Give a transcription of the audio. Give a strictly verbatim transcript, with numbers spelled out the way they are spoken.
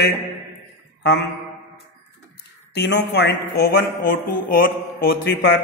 हम तीनों point O one, O two और ओ थ्री पर।